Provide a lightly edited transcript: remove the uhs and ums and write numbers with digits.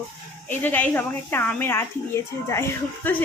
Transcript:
এই যে গাইস, আমাকে একটা আমের আঠি দিয়েছে, যাই হোক তো।